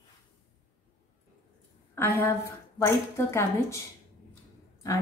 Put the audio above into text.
I have wiped the cabbage.